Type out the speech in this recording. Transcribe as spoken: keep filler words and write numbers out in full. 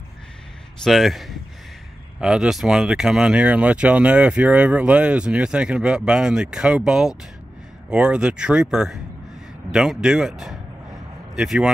So I just wanted to come on here and let y'all know, if you're over at Lowe's and you're thinking about buying the Kobalt or the Trooper, don't do it. If you want.